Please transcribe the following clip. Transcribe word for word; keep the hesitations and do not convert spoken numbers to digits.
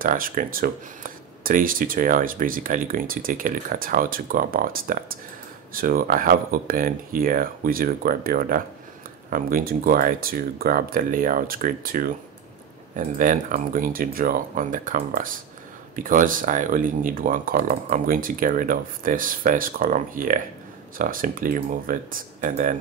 Entire screen. So today's tutorial is basically going to take a look at how to go about that. So I have opened here WYSIWYG Web Builder. I'm going to go ahead to grab the layout grid two, and then I'm going to draw on the canvas. Because I only need one column, I'm going to get rid of this first column here. So I'll simply remove it and then